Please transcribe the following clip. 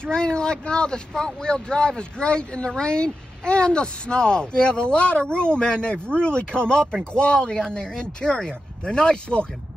It's raining like now. This front wheel drive is great in the rain and the snow. They have a lot of room and they've really come up in quality on their interior. They're nice looking.